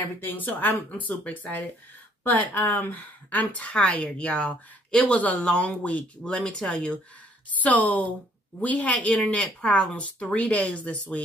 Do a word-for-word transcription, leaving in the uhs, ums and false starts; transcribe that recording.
Everything. So I'm, I'm super excited. But um, I'm tired, y'all. It was a long week, let me tell you. So we had internet problems three days this week.